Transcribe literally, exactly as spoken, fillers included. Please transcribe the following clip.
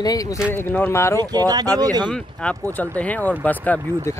नहीं, उसे इग्नोर मारो। और अभी हम आपको चलते हैं और बस का व्यू दिखा।